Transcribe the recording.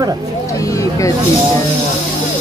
ठीक है, ठीक है।